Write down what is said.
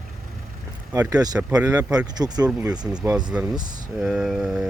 Arkadaşlar, paralel parkı çok zor buluyorsunuz bazılarınız.